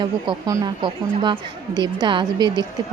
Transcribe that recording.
যাব কখন আর কখন বা দেবদা আসবে দেখতে।